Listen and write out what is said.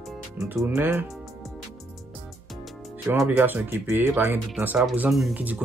M tounen. Se yon aplikasyon ki peye, pa gen dout nan sa. Pou zanmi m ki di.